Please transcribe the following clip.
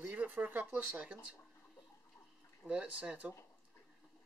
Leave it for a couple of seconds, let it settle.